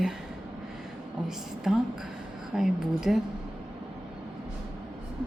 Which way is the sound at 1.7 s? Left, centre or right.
Centre.